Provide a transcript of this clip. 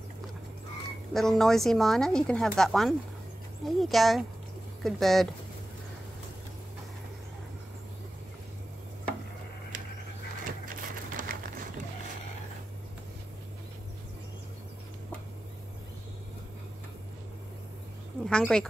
Little noisy miner, you can have that one. There you go. Good bird. You hungry,